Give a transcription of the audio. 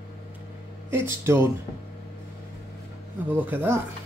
It's done. Have a look at that.